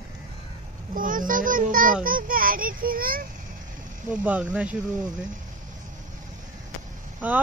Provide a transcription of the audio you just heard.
कौन सा बंदा का गाड़ी थी ना, वो भागना शुरू हो गए।